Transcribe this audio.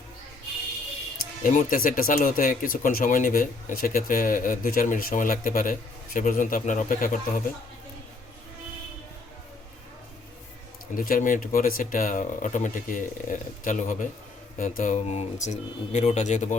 এই মুহূর্তে সেটটা চালু হতে কিছুক্ষণ সময় নেবে, সেক্ষেত্রে 2-4 মিনিট সময় লাগতে পারে। সে পর্যন্ত আপনার অপেক্ষা করতে হবে। 2-4 মিনিট পরে সেটটা অটোমেটিকই চালু হবে। তো ভিডিওটা যেহেতু।